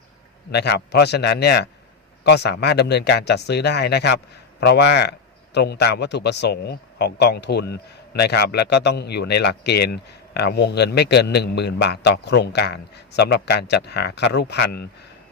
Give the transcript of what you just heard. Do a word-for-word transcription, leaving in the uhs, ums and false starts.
นะครับ เพราะฉะนั้นเนี่ย ก็สามารถดำเนินการจัดซื้อได้นะครับ เพราะว่าตรงตามวัตถุประสงค์ของกองทุนนะครับ แล้วก็ต้องอยู่ในหลักเกณฑ์ วงเงินไม่เกิน หมื่น บาทต่อโครงการสำหรับการจัดหาครุภัณฑ์